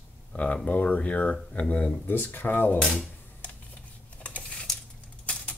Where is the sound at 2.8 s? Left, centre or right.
Centre.